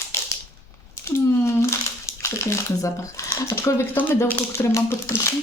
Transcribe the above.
Przepiękny zapach. Aczkolwiek to mydełko, które mam pod prysznicem,